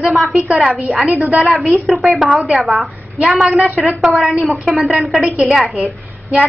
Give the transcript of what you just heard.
कर्जमाफी करावी आणि दुधाला 20 रुपये भाव द्यावा या मागण्या शरद पवारांनी मुख्यमंत्र्यांकडे केल्या आहेत. या.